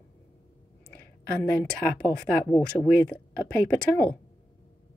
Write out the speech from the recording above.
And then tap off that water with a paper towel.